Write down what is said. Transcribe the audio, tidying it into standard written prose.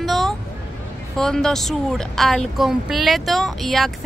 Fondo sur al completo y